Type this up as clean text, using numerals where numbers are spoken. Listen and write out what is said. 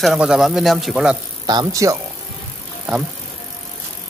Xe đang có giá bán bên em chỉ có là 8 triệu 8.